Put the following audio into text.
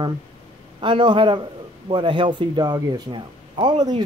I know what a healthy dog is now. All of these